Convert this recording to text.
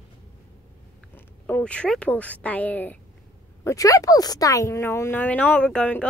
Oh, triple stay here. Oh, triple stay. No, no, we're not. We're going.